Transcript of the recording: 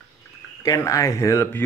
Can I help you?